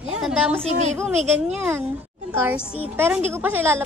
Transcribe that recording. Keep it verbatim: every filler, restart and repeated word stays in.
Tanda mo si Bibo, may ganyan. Car seat. Pero hindi ko pa siya ilalabas.